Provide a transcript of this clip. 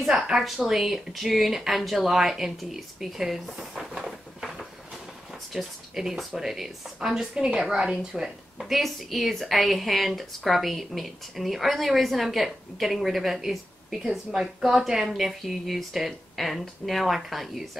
These are actually June and July empties because it's just, it is what it is. I'm just going to get right into it. This is a hand scrubby mitt, and the only reason I'm getting rid of it is because my goddamn nephew used it and now I can't use it.